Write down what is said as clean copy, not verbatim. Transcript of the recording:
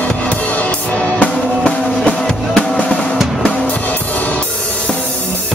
(no speech)